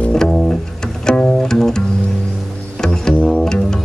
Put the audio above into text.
(no speech)